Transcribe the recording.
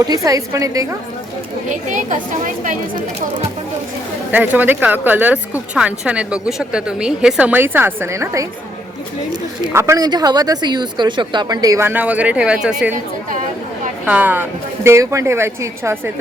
मोठी साईज पण येते का? येते, कस्टमाइज पाहिजे असेल तर करून आपण देऊ शकतो. तर ह्याच्यामध्ये कलर्स खूप छान छान आहेत, बघू शकता तुम्ही. हे समईचं आसन आहे ना ताई? आपण म्हणजे हवं तसं यूज करू शकतो. आपण देवांना वगैरे ठेवायचं असेल, हां, देव पण ठेवायची इच्छा असेल.